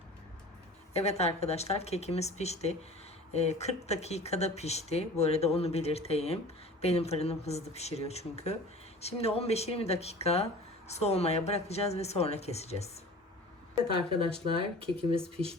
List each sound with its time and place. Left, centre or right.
0.9 s speech: centre
13.8 s speech: centre